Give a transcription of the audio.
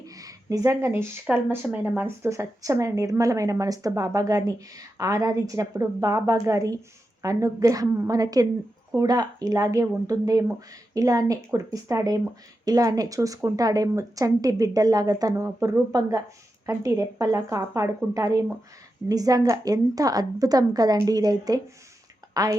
నిజంగా నిష్కల్మషమైన మనసుతో, స్వచ్ఛమైన నిర్మలమైన మనసుతో బాబాగారిని ఆరాధించినప్పుడు బాబాగారి అనుగ్రహం మనకి కూడా ఇలాగే ఉంటుందేమో, ఇలానే కురిపిస్తాడేమో, ఇలానే చూసుకుంటాడేమో, చంటి బిడ్డల్లాగా తను అపురూపంగా కంటి రెప్పలా కాపాడుకుంటారేమో. నిజంగా ఎంత అద్భుతం కదండి ఇదైతే.